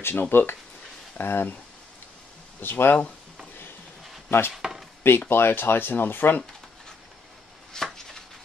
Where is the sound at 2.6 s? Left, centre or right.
Left.